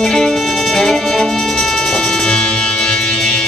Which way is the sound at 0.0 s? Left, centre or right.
Centre.